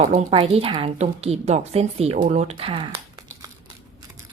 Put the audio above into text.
ลงไปที่ฐานตรงกลีบดอกเส้นสีโอรสค่ะ